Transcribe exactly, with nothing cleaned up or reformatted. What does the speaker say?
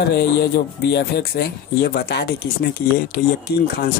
अरे ये जो B F x है ये बता दे किसने किए, तो ये किंग खान।